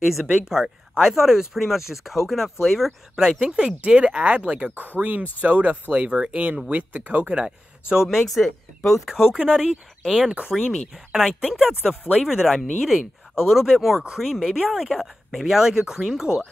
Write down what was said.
is a big part. I thought it was pretty much just coconut flavor, but I think they did add like a cream soda flavor in with the coconut. So it makes it both coconutty and creamy. And I think that's the flavor that I'm needing. A little bit more cream. Maybe I like a cream cola.